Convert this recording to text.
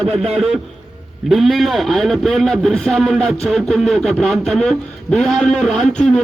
పడ్డాడు. ఢిల్లీలో ఆయన పేరున బిర్సా ముండా చౌక్ ఉంది ఒక ప్రాంతము. బీహార్లో రాంచీ.